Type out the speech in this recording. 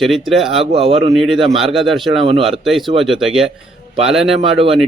ಚರಿತ್ರೆ ಹಾಗೂ ಅವರು ನೀಡಿದ ಮಾರ್ಗದರ್ಶನವನ್ನು ಅರ್ಥೈಸುವ ಜೊತೆಗೆ ಪಾಲನೆ ಮಾಡುವ.